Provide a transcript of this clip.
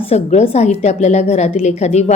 सगळं साहित्य आपल्याला घरातील एखादी